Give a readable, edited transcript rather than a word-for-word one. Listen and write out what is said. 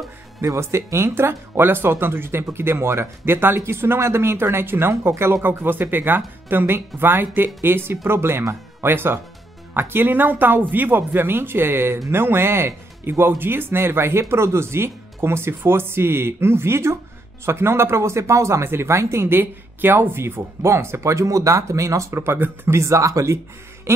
Daí você entra, olha só o tanto de tempo que demora. Detalhe que isso não é da minha internet não, qualquer local que você pegar também vai ter esse problema. Olha só, aqui ele não tá ao vivo, obviamente, não é igual diz, né? Ele vai reproduzir como se fosse um vídeo, só que não dá pra você pausar, mas ele vai entender que é ao vivo. Bom, você pode mudar também, nossa, propaganda bizarro ali.